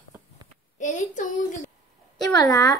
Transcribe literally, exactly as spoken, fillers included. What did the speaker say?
Et les tongs. Et voilà.